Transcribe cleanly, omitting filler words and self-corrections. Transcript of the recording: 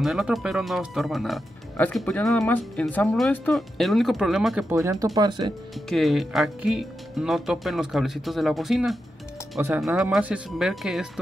El otro, pero no estorba nada. Así que pues ya nada más ensamblo esto. El único problema que podrían toparse, que aquí no topen los cablecitos de la bocina. O sea, nada más es ver que esto